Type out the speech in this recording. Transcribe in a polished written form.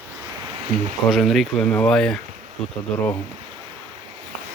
Кожен рік вимиває тут дорогу.